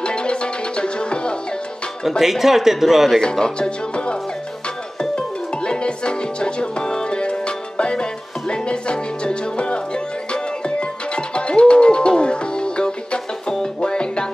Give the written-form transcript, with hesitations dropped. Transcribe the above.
Lên đây xe khi trời chưa mưa. 이건 데이트할 때 들어야 되겠다. Trời chưa mưa. Lên đây xe khi trời chưa mưa, yeah. Baby, lên đây xe khi trời chưa mưa. Girl, pick up the phone, anh đang.